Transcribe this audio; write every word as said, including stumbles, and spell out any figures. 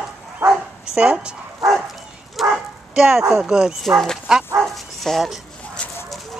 Sit. That's a good sit. Up. Sit.